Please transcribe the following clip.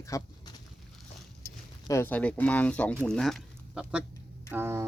ครับ ใส่เหล็กประมาณ2หุ่นนะฮะตัดสัก